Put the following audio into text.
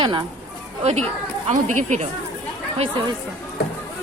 না, ওইদিকে আমার দিকে ফিরো। হয়েছে হয়েছে।